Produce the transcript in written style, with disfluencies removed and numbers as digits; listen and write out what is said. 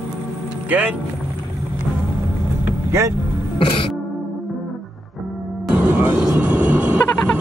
Good? Good?